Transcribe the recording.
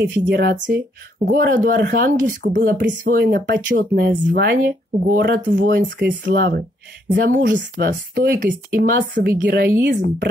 Федерации городу Архангельску было присвоено почетное звание «Город воинской славы». За мужество, стойкость и массовый героизм.